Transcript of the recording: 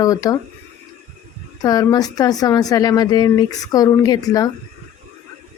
होतं. तर मस्त असं मसाल्यामध्ये मिक्स करून घेतलं.